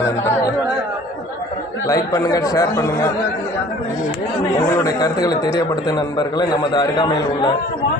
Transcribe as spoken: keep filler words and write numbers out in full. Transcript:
நண்பர்களே. லைக் பண்ணுங்கள், ஷேர் பண்ணுங்கள், உங்களுடைய கருத்துக்களை தெரியப்படுத்த நண்பர்களே. நமது அருகாமையில் உள்ள.